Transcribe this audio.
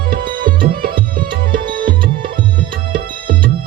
(no speech)